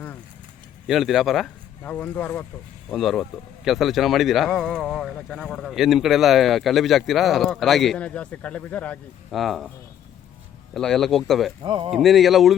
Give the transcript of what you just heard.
ಏನು ಹೇಳ್ತೀರಾ ವ್ಯಾಪಾರ? ನಾವು 1.60. 1.60. ಕೆಲಸ ಎಲ್ಲ ಚೆನ್ನಾಗಿ ಮಾಡಿದ್ದೀರಾ? ಓ ಓ ಓ, ಎಲ್ಲ ಚೆನ್ನಾಗಿ ಹೊಡೆದವು. ಏನು ನಿಮ್ಮ ಕಡೆ ಎಲ್ಲ ಕಡಲೆ ಬೀಜ ಹಾಕ್ತೀರಾ, ರಾಗಿ? ಜಾಸ್ತಿ ಕಡಲೆ ಬೀಜ, ರಾಗಿ. ಹಾಂ, ಎಲ್ಲ ಎಲ್ಲಕ್ಕೆ ಹೋಗ್ತವೆ. ಇನ್ನೇನಿಗೆಲ್ಲ ಉಳುಮೆ.